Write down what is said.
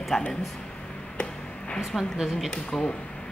Gardens. This one doesn't get to go.